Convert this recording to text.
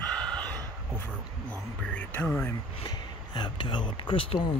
over a long period of time, have developed crystals.